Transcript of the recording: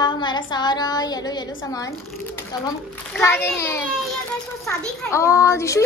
हमारा सारा yellow yellow सामान, तो अब हम खाते हैं। और।